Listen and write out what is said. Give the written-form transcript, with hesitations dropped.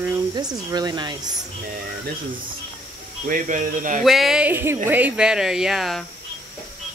Room. This is really nice. Man, this is way better than I expected. Way, way better, yeah.